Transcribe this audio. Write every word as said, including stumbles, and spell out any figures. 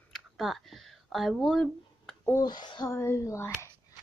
But I would also like.